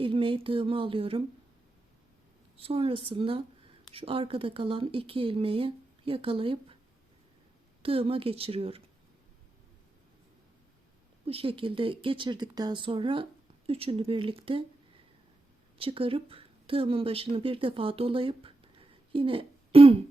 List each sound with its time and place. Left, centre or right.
0.0 s speech: right
2.6 s speech: right
7.8 s speech: right
11.3 s speech: right
15.8 s speech: right